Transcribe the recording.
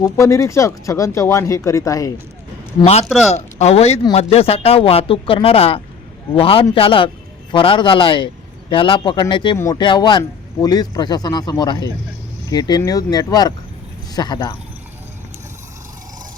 उपनिरीक्षक छगन चव्हाण हे करीत आहे. मात्र अवैध मद्यसाठा वाहतूक करणारा वाहन चालक फरार झाला आहे. त्याला पकडण्याचे मोठे आव्हान पोलीस प्रशासनासमोर आहे. KTN news network, Shahada.